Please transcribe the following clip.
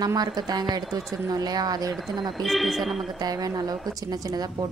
நம்ம இருக்க தேங்காய் எடுத்து வச்சுருந்தோம் இல்லையா, அதை எடுத்து நம்ம பீஸ் பீஸாக நமக்கு தேவையான அளவுக்கு சின்ன சின்னதாக போட்டு.